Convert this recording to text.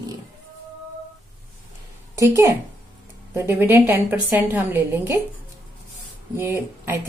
ठीक है, तो डिविडेंड 10% हम ले लेंगे। ये आई।